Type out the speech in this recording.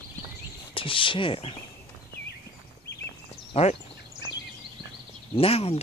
to share. All right, now I'm